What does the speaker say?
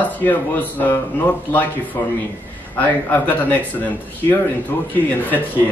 Last year was not lucky for me. I've got an accident here in Turkey, in Fethiye.